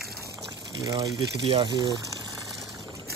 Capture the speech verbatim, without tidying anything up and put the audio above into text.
You know, you get to be out here.